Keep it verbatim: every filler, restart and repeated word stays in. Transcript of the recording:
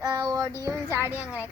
ഓടിയും ചാടിയും അങ്ങനെ.